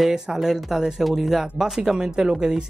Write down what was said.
De esa alerta de seguridad. Básicamente lo que dice